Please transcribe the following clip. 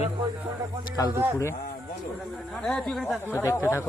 কাল দুপুরে। তো দেখতে থাকো।